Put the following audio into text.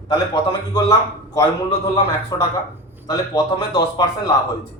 তাহলে প্রথমে কি করলাম, ক্রয় মূল্য ধরলাম 100 টাকা, তাহলে প্রথমে 10% লাভ হয়েছে।